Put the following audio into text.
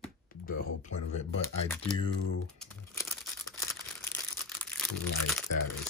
the whole point of it. But I do like that it's